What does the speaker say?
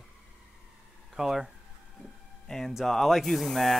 color, and I like using that.